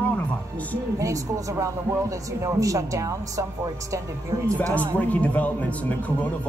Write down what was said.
Coronavirus. Many schools around the world, as you know, have shut down, some for extended periods of time. Fast breaking developments in the coronavirus.